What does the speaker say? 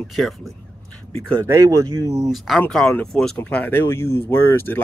Carefully, because they will use, I'm calling it forced compliance. They will use words that